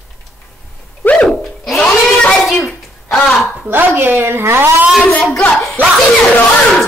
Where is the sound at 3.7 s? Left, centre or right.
Right.